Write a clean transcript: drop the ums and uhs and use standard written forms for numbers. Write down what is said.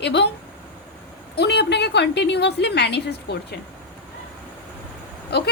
এবং উনি আপনাকে কন্টিনিউয়াসলি ম্যানিফেস্ট করছেন। ওকে।